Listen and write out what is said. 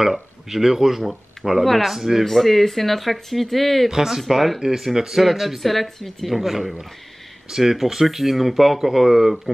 Voilà, je l'ai rejoint. Voilà, donc c'est notre activité principale et c'est notre seule activité. Notre seule activité. Donc voilà. C'est pour ceux qui n'ont pas encore